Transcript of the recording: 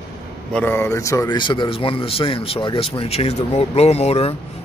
But they said that it's one and the same. So I guess when you change the blower motor,